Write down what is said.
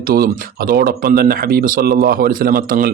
ഓതും. അതോടൊപ്പം തന്നെ ഹബീബ് സല്ലല്ലാഹു അലൈഹി വസല്ലമ തങ്ങൾ.